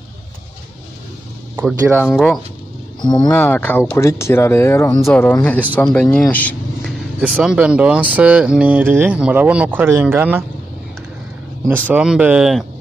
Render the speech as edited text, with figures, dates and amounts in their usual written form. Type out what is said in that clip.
Kugira ngo mu mwaka ukurikira rero nzoronke isombe nyinshi. Isombe ndonse niri, murabona uko ringana, ni isombe.